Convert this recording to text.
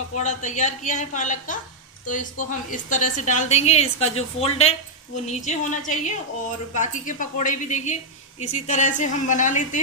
पकौड़ा तैयार किया है पालक का, तो इसको हम इस तरह से डाल देंगे। इसका जो फोल्ड है वो नीचे होना चाहिए। और बाकी के पकौड़े भी देखिए इसी तरह से हम बना लेते हैं।